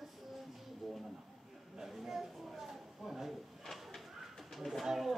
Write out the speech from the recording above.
57。これないよ。